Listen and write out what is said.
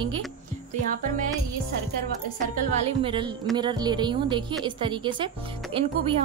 तो यहाँ पर मैं ये सर्कल वाले मिरर ले रही हूँ, देखिए इस तरीके से। तो इनको भी।